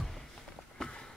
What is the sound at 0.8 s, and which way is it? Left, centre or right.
Run, centre.